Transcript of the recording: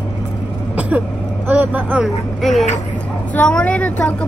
Okay, but anyway, so I wanted to talk